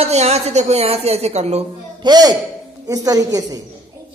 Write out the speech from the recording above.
तो यहाँ से देखो, यहाँ से ऐसे कर लो, ठीक इस तरीके से।